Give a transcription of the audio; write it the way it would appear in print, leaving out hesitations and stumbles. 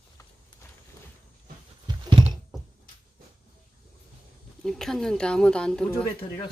켰는데 아무도 안 들어와. 보조 배터리를.